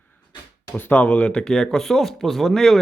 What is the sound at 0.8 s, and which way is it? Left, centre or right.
Speech, left.